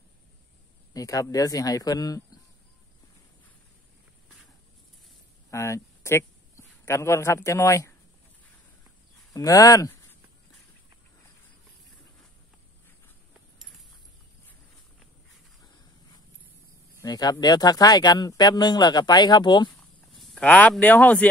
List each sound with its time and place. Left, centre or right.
0.9 s speech: centre
5.5 s speech: centre
9.3 s speech: centre
17.0 s speech: centre
20.1 s speech: centre